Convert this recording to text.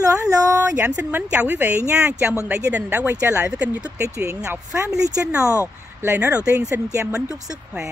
Hello, hello, dạ em xin mến chào quý vị nha. Chào mừng đại gia đình đã quay trở lại với kênh YouTube kể chuyện Ngọc Family Channel. Lời nói đầu tiên xin cho em mến chúc sức khỏe.